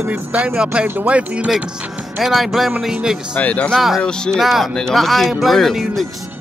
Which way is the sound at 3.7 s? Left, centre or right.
Centre.